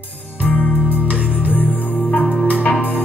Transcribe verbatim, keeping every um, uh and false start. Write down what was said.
Baby, baby.